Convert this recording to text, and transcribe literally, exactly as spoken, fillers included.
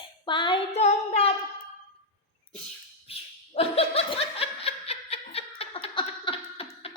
ไฟจงดับ